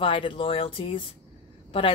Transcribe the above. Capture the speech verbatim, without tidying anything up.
Divided loyalties, but I